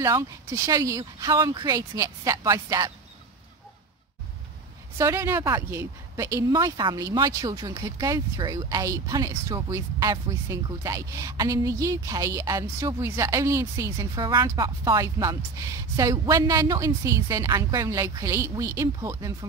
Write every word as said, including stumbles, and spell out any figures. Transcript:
Along to show you how I'm creating it step by step. So I don't know about you, but in my family, my children could go through a punnet of strawberries every single day. And in the U K, um, strawberries are only in season for around about five months. So when they're not in season and grown locally, we import them from